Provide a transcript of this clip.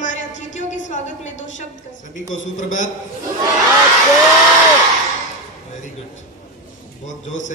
हमारे अतिथियों के स्वागत में दो शब्द कहें। सभी को सुप्रभात। वेरी गुड, बहुत जोर से।